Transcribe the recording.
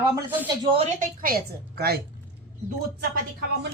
खावा म्हणलं तुमच्या जीवावर येत खायचं. काय? दूध चपाती खावा म्हणलं.